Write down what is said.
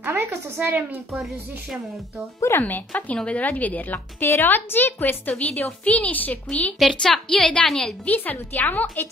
A me questa serie mi incuriosisce molto. Pure a me, infatti non vedo l'ora di vederla. Per oggi questo video finisce qui, perciò io e Daniel vi salutiamo e